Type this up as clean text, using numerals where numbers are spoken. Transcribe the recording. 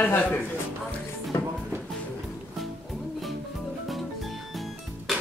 살 때. 어머니, 여기 물 좀 주세요.